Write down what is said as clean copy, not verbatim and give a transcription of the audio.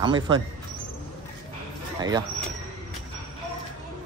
80 phân. Thấy chưa?